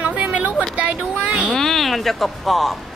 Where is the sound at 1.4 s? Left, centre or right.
Centre.